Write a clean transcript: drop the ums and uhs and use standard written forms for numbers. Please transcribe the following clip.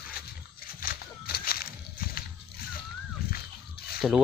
จะรู้